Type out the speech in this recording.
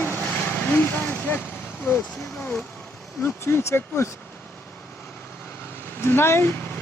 Lungsan Check Post, Luksin Check Post. Junai.